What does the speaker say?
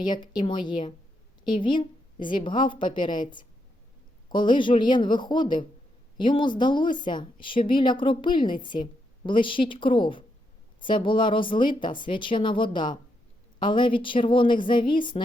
Як і моє. І він зібгав папірець. Коли Жульєн виходив, йому здалося, що біля кропильниці блищить кров. Це була розлита свячена вода, але від червоних завіс на